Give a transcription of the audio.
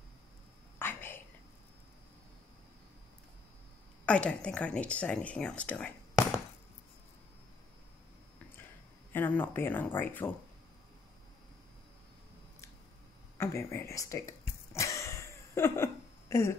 I mean, I don't think I need to say anything else, do I? And I'm not being ungrateful. I'm being realistic. There's a